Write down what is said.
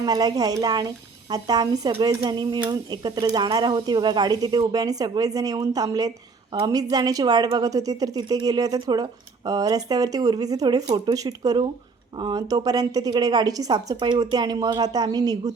मला घ्यायला आणि आता आम्ही सगळेजणी मिळून एकत्र जाणार आहोत. ही बघा गाडी तिथे उभी आणि सगळेजण येऊन थांबलेत. मीच जाण्याची वाट बघत होती, तर तिथे गेलो. आता थोडं रस्त्यावरती उर्वीचे थोडे फोटोशूट करू. तोपर्यंत तिकडे गाडीची साफसफाई होते आणि मग आता आम्ही निघू.